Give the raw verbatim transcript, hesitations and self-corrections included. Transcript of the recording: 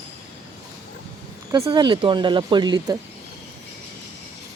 कसं झालं तोंडाला पडली तर?